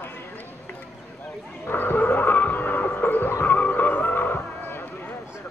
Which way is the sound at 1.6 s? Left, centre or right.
Left.